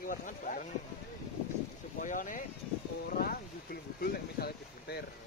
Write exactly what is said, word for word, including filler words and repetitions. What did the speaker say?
Kiwa tengen bareng supaya nek ora gubel-gubel nek misalnya dipuntir.